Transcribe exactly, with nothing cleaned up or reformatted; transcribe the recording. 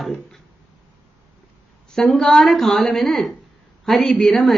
சங்கார காலமென ஹரிபிரம.